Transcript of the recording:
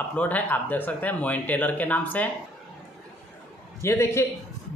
Upload है, आप देख सकते हैं मोइन टेलर के नाम से। ये देखिए।